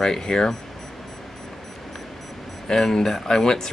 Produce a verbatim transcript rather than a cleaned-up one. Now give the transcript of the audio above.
Right here. And I went through.